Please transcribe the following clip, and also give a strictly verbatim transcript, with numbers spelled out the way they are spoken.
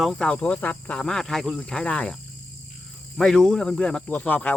ลองเสาโทรศัพท์สามารถให้คนอื่นใช้ได้อะ ไม่รู้นะเพื่อนๆมาตรวจสอบกัน